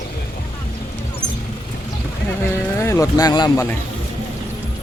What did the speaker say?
เอ้ยรถนั่งล่ำบัดนี้